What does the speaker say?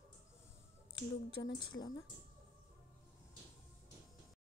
লোকজনও ছিল না।